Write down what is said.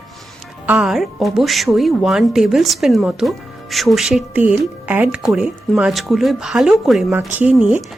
আর অবশ্যই 1 table spoon মতো সর্ষের তেল অ্যাড করে মাছগুলোয় ভালো করে মাখিয়ে নিয়ে।